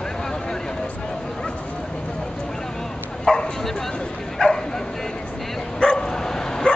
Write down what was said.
Que sepan que lo importante es.